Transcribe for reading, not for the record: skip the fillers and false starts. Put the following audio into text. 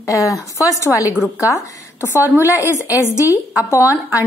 first वाले group का, तो formula is SD upon